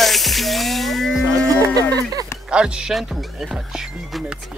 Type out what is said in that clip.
კაროჩე, შენ თუ ეხა 17-ს კი.